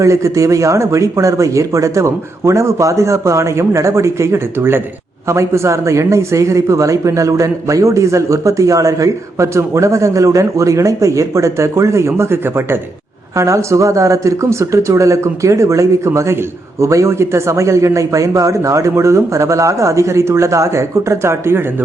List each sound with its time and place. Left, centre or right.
0.0 s speech: right